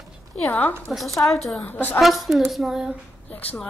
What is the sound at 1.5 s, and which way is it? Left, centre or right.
Speech, left.